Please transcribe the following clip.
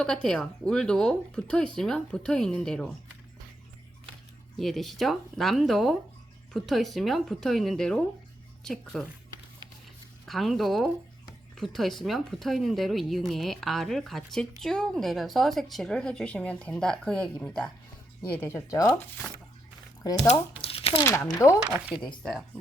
똑같아요. 울도 붙어 있으면 붙어 있는 대로. 이해되시죠? 남도 붙어 있으면 붙어 있는 대로 체크. 강도 붙어 있으면 붙어 있는 대로 이응에 R을 같이 쭉 내려서 색칠을 해주시면 된다. 그 얘기입니다. 이해되셨죠? 그래서 충남도 어떻게 돼 있어요?